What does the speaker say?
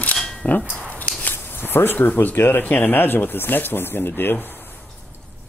Well, the first group was good. I can't imagine what this next one's going to do.